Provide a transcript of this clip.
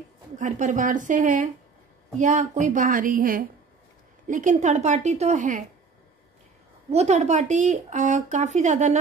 घर परिवार से है या कोई बाहरी है, लेकिन थर्ड पार्टी तो है। वो थर्ड पार्टी काफ़ी ज़्यादा ना।